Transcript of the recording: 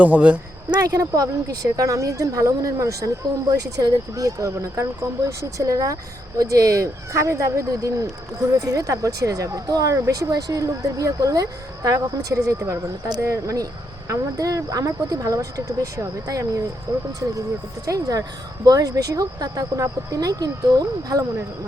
হবে। না, এখানে প্রবলেম কিসের? কারণ আমি একজন ভালো মনের মানুষ, আমি কম বয়সী ছেলেদেরকে বিয়ে করবো না। কারণ কম বয়সী ছেলেরা ওই যে খাবে দাবে, 2 দিন ঘুরবে ফিরবে, তারপর ছেড়ে যাবে। তো আর বেশি বয়সী লোকদের বিয়ে করলে তারা কখনো ছেড়ে যেতে পারবে না। তাদের মানে আমার প্রতি ভালোবাসাটা একটু বেশি হবে। তাই আমি ওরকম ছেলেকে বিয়ে করতে চাই যার বয়স বেশি হোক, তার কোনো আপত্তি নাই, কিন্তু ভালো মনের।